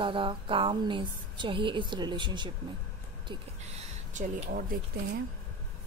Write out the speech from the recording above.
ज़्यादा कामनेस चाहिए इस रिलेशनशिप में, ठीक है। चलिए और देखते हैं।